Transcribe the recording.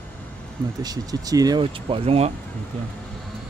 Mà tôi chỉ chi nếu chỉ bỏ rong á.